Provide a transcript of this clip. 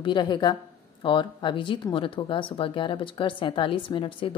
भी रहेगा और अभिजीत मुहूर्त होगा सुबह 11:47 से।